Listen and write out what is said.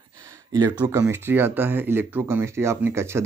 Electrochemistry आता है। Electrochemistry आपने कक्षा